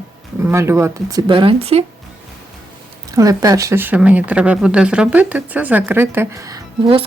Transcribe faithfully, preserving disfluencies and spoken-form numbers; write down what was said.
малювати ці баранці. Але перше, що мені треба буде зробити, це закрити воск.